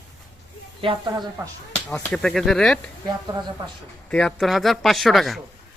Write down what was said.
73,500। আজকে প্যাকেজের রেট 73,500। 73,500 টাকা।